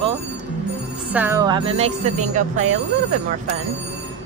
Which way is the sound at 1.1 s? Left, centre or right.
Centre.